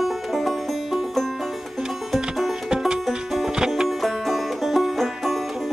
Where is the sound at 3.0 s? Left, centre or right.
Centre.